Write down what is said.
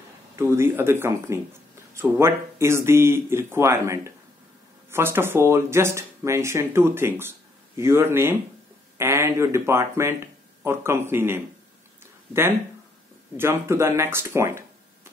to the other company. So what is the requirement? First of all, just mention two things: your name and your department or company name. Then jump to the next point.